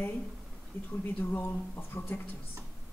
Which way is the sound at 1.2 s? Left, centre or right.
Left.